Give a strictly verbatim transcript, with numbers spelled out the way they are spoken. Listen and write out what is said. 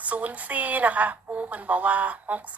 ศูนย์สี่นะคะ ปูเพิ่นบอกว่าหก